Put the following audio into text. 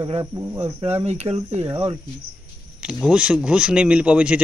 एकरा अभिप्रायमे ई केलकै आओर की। घूस नहि मिल पबै छै।